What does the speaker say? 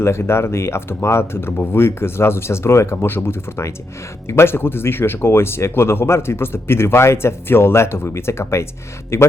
Легендарний автомат, дробовик, зразу вся зброя, яка може бути в Фортнайті. Як бачите, коли ти знищуєш якогось клона Гомера, то він просто підривається фіолетовим, і це капець. Як бачите,